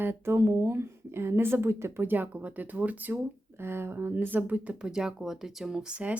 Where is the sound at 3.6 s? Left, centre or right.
Right.